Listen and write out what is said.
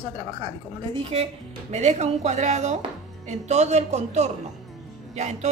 A trabajar. Y como les dije, me dejan un cuadrado en todo el contorno, ya en todo.